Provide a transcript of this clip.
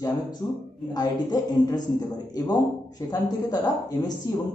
জ্যামের through আইআইটিতে entrance নিতে পারে এবং সেখান থেকে তারা এমএসসি এবং